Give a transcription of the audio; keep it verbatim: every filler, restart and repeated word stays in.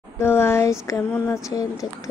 তো গাইস, কেমন আছেন? দেখতে।